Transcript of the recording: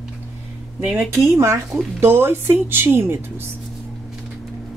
Venho aqui e marco 2 centímetros.